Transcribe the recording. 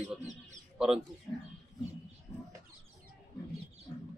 હતી, પરંતુ